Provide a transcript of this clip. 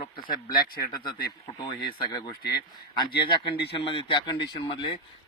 कसं आहे, ब्लॅक शर्टचं ते फोटो, हे सगळ्या गोष्टी आहे आणि ज्या ज्या कंडिशनमध्ये त्या कंडिशनमधले.